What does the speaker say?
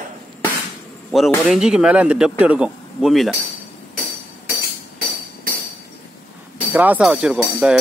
ஒரு இன்ச்சுக்கு மேலே இந்த டெப்த் எடுக்கும் பூமியில். கிராஸாக வச்சுருக்கோம். இந்த.